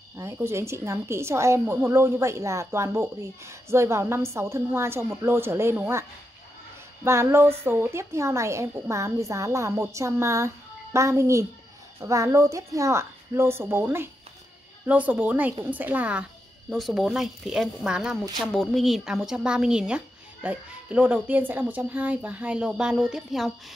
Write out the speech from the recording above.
Đấy, cô chú anh chị ngắm kỹ cho em, mỗi một lô như vậy là toàn bộ thì rơi vào 5-6 thân hoa cho một lô trở lên đúng không ạ? Và lô số tiếp theo này em cũng bán với giá là 130.000. Và lô tiếp theo ạ, lô số 4 này. Lô số 4 này cũng sẽ là lô số 4 này thì em cũng bán là 140.000, à 130.000 nhá. Đấy, cái lô đầu tiên sẽ là 120 và hai lô, ba lô tiếp theo.